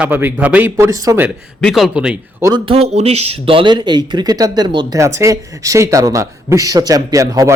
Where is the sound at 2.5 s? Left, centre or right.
Right.